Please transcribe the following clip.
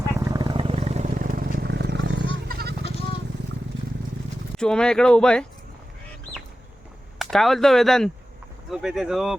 चोम्या इकडे उभा आहे. काय बोलतो वेदांत? झोप येते, झोप.